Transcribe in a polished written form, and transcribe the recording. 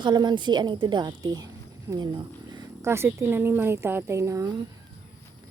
Kalamansian ito dati. Yan o. Kasi tinaniman ni tatay ng